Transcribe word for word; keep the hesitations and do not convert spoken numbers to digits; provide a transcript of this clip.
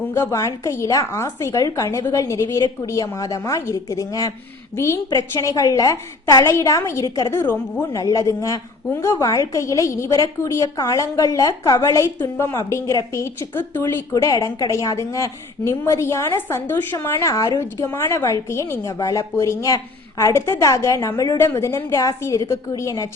உங்க வாழ்க்கையில ஆசைகள் கனவுகள் நிறைவேறக்கூடிய மாதமா இருக்குதுங்க. வீண் பிரச்சனைகள்ல தலையிடாம இருக்கிறது ரொம்பவும் நல்லதுங்க. உங்க வாழ்க்கையில இனி வரக்கூடிய காலங்கள்ல கவலை துன்பம் அப்படிங்கிற பேச்சுக்கு துளி கூட இடம் கிடையாதுங்க. நிம்மதியான சந்தோஷமான ஆரோக்கியமான வாழ்க்கையை நீங்க வாழ போறீங்க. அடுத்ததாக நம்மளோட மிதுனம் ராசியில் இருக்கக்கூடிய.